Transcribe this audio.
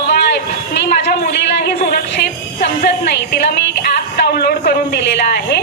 मी माझ्या मुलीलाही सुरक्षित समजत नाही. तिला मी एक ॲप डाउनलोड करून दिलेला आहे.